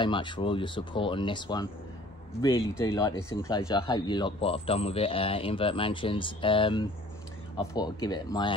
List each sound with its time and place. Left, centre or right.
0.0 s speech: centre
2.9 s speech: centre